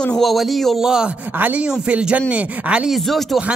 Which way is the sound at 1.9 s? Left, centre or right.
Right.